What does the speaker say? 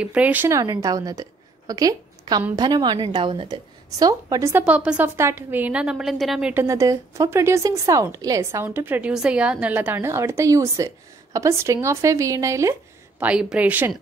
Vibration ആണ് ഉണ്ടാവുന്നത്. Okay, കമ്പനമാണ് ഉണ്ടാവുന്നത്. So what is the purpose of that? വീണ നമ്മൾ എന്തിനാ മീട്ടുന്നത്? Four producing sound അല്ലേ? സൗണ്ട് പ്രൊഡ്യൂസ് ചെയ്യുക എന്നുള്ളതാണ് അവിടുത്തെ യൂസ്. അപ്പോൾ string of A വീണയിൽ vibration.